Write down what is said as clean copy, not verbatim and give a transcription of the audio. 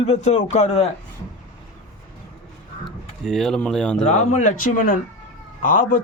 உட்காருவேன். ஏழுமலையான் வந்து ராமன் லட்சுமணன் ஆபத்து.